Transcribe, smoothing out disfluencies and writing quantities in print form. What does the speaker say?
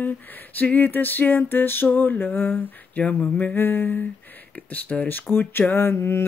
Si te sientes sola, llámame, que te estaré escuchando.